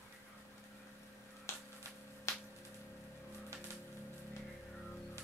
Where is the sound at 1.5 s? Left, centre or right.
Left.